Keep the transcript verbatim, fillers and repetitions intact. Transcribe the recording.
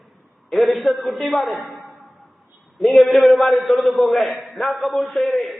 எங்க இஷ்டத்துக்கு குட்டி பாரு, நீங்க விரும்புற மாதிரி தொழுது போங்க, நான் கபூல் செய்யறேன்.